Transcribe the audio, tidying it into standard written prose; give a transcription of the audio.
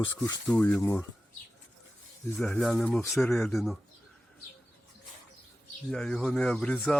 Скуштуємо і заглянемо всередину. Я його не обрізав.